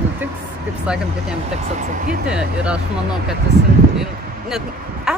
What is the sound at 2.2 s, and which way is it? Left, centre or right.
Speech, centre.